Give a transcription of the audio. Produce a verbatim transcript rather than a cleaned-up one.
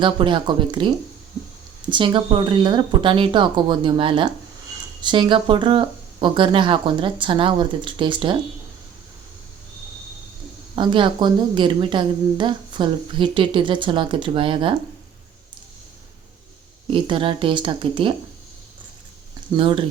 ಪುಡಿ ಹಾಕೋಬೇಕ್ರಿ. ಶೇಂಗಾ ಪೌಡ್ರ್ ಇಲ್ಲಾಂದ್ರೆ ಪುಟಾಣಿ ಹಿಟ್ಟು ಹಾಕೋಬೋದು ನೀವು ಮ್ಯಾಲೆ. ಶೇಂಗಾ ಪೌಡ್ರು ಒಗ್ಗರಣೆ ಹಾಕೊಂಡ್ರೆ ಚೆನ್ನಾಗಿ ಬರ್ತೈತೆ ರೀ ಟೇಸ್ಟ್. ಹಂಗೆ ಹಾಕ್ಕೊಂಡು ಗಿರ್ಮಿಟ್ ಆಗಿದ್ದರಿಂದ ಸ್ವಲ್ಪ ಹಿಟ್ಟಿಟ್ಟಿದ್ರೆ ಚಲೋ ಆಕೈತ್ರಿ ಬಾಯಾಗ. ಈ ಥರ ಟೇಸ್ಟ್ ಆಕೈತಿ ನೋಡಿರಿ.